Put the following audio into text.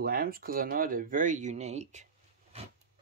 Lamps, because I know they're very unique.